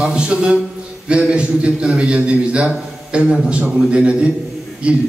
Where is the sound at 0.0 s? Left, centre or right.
Centre.